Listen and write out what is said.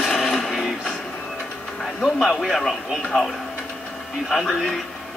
Greaves. I know my way around gunpowder. Been handling it.